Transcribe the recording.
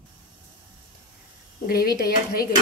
Gravy તૈયાર થઈ ગઈ.